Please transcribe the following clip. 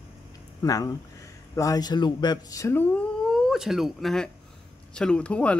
หนัง ลายฉลุแบบฉลุ ฉลุนะฮะ ฉลุทั่ว